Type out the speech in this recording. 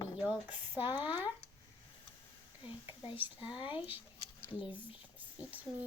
Yoksa arkadaşlar, bilezik mi?